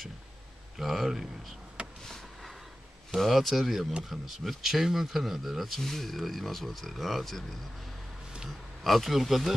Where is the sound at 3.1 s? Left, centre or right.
Centre.